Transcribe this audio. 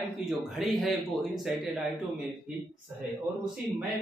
की जो घड़ी है वो इन सैटेलाइटों में फिक्स है और उसी मैप।